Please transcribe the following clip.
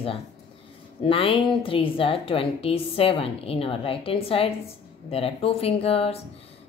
9 threes are 27. In our right hand side there are two fingers.